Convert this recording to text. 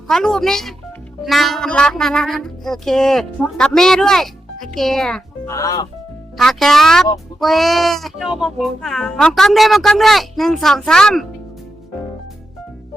ขอรูปนี้ นานละนานละนานละโอเค กับแม่ด้วย โอเค อ่ะครับเว้ย โยมองค่ะ มองกล้องด้วยมองกล้องด้วยหนึ่งสองสาม